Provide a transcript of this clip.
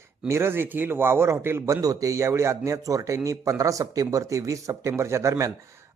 मिरज येथील वावर हॉटेल बंद होते. यावेळी अज्ञात चोरट्यांनी 15 सप्टेंबर ते 20 सप्टेंबरच्या दरम्यान.